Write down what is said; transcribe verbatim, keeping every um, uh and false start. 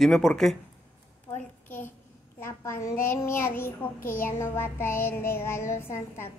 Dime por qué. Porque la pandemia dijo que ya no va a traer regalos Santa.